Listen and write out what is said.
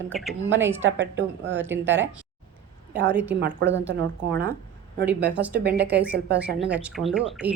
ತನಕ ತುಂಬಾ ಇಷ್ಟಪಟ್ಟು ತಿಂತಾರೆ. ಯಾವ ರೀತಿ ಮಾಡ್ಕೊಳ್ಳೋದು ಅಂತ ನೋಡ್ಕೊಳ್ಳೋಣ. ನೋಡಿ, ಫಸ್ಟು ಬೆಂಡೆಕಾಯಿ ಸ್ವಲ್ಪ ಸಣ್ಣಗೆ ಹಚ್ಕೊಂಡು ಈ.